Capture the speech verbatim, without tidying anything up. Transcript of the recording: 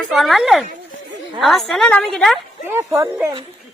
চর মারলেন? আমার চেনেন আমি কিটা? কে ফোন দেন?